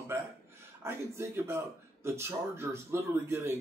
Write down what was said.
Back. I can think about the Chargers literally getting